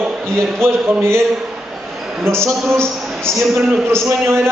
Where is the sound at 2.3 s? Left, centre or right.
Right.